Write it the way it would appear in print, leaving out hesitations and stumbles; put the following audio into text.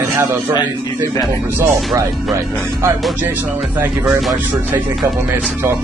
And have a very favorable result. Right. All right, well, Jason, I want to thank you very much for taking a couple of minutes to talk.